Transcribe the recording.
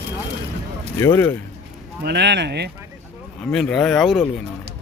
ఎవరు? మన అమీన్ రా. ఎవరు వాళ్ళు కొన్నారు?